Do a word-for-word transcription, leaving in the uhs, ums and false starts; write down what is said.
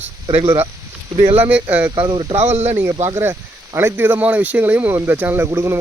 ரெகுலராக. இப்படி எல்லாமே அஹ், கலந்த ஒரு ட்ராவலில் நீங்கள் பார்க்குற அனைத்து விதமான விஷயங்களையும் இந்த சேனலில் கொடுக்கணும்.